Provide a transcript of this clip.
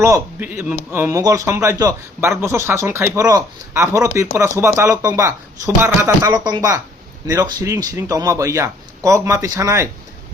Mughal samrajyo Bharatborsho sason khaiphoro, aphoro Tripura suba chalok tongba, suba raja chalok tongba, nirok siring siring tongma baiya, kok mati sanai.